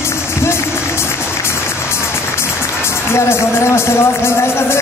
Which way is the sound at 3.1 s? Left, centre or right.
Left.